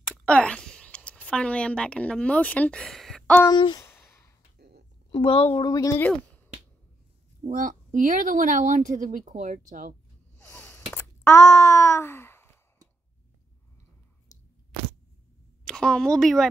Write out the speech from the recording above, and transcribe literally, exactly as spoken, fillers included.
Alright. Finally, I'm back into motion. Um, well, what are we gonna do? Well, you're the one I wanted to record, so. Ah, uh, um, we'll be right